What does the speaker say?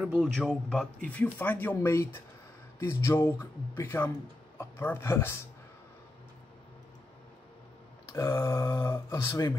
Joke, but if you find your mate, this joke become a purpose. Swim.